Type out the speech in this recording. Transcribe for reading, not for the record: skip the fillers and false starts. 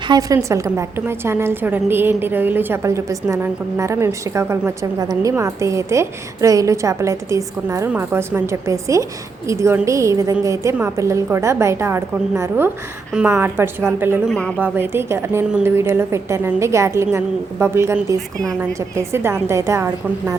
Hi friends, welcome back to my channel. చూడండి, ఏంటి రొయ్యలు చేపలు చూపిస్తున్నాను అనుకుంటున్నారా? మేము శ్రీకాకుళం వచ్చాం కదండి. మా అత్తయ్య అయితే రొయ్యలు చేపలు అయితే తీసుకున్నారు మా కోసం అని చెప్పేసి. ఇదిగోండి, ఈ విధంగా అయితే మా పిల్లలు కూడా బయట ఆడుకుంటున్నారు. మా ఆడపడుచు వాళ్ళ పిల్లలు, మా బాబు అయితే నేను ముందు వీడియోలో పెట్టానండి, Gatling అని బబుల్ గన్ తీసుకున్నాను అని చెప్పేసి దాంతో అయితే ఆడుకుంటున్నారు.